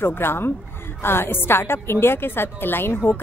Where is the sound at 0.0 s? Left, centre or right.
Left.